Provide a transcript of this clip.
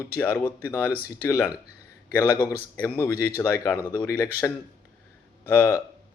164 സീറ്റുകളിലാണ് Kerala Congress M വിജയിച്ചതായി കാണുന്നത്. ഒരു election.